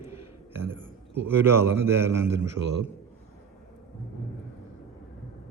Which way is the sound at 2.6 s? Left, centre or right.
Right.